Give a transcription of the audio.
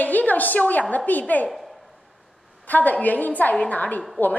一个修养的必备，它的原因在于哪里？我们。